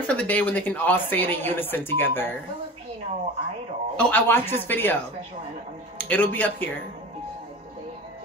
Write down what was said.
For the day when they can all say it in unison together. Filipino Idol. Oh, I watched this video. It'll be up here.